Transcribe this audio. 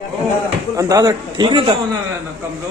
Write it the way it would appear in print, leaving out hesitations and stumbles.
اندازہ ٹھیک نہیں تھا؟